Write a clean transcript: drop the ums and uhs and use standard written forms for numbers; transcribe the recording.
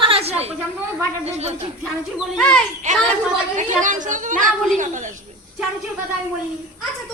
আমি তোমায় বাটার বলছি, চানাচুর বলিনি। না বলিনি, চানাচুর কথা আমি বলিনি। আচ্ছা।